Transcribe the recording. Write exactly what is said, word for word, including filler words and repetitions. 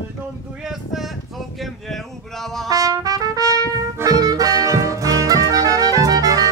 Nom tu jeszcze całkiem nie ubrała.